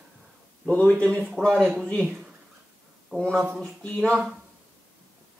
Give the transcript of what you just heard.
Lo dovete mescolare così con una frustina.